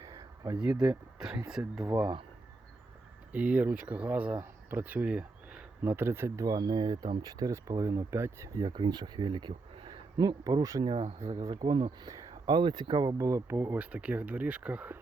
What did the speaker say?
А їде 32. І ручка газа працює на 32, не там 4,5-5, як в інших великів. Ну, порушення закону. Але цікаво було по ось таких доріжках.